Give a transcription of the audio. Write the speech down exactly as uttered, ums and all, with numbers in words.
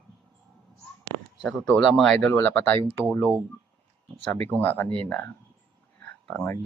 Sa totoo lang mga idol, wala pa tayong tulog. Sabi ko nga kanina, parang.